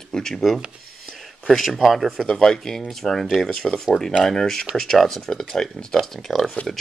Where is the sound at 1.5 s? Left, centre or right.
Centre.